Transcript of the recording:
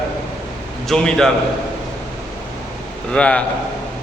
জমিদাররা।